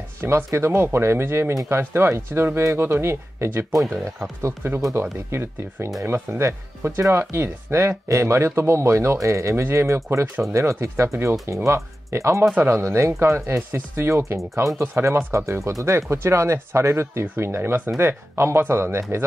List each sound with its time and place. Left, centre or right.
0.2 s speech: right
3.8 s speech: centre
4.6 s speech: right